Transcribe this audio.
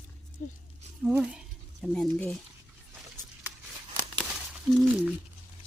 โอ้ยจะแม่นเด้